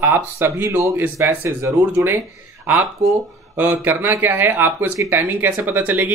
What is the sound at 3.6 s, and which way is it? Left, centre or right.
Speech, right.